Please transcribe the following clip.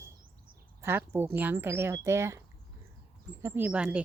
ผักปลูกหยังก็แล้วแต่ ก็มีบ้านเลข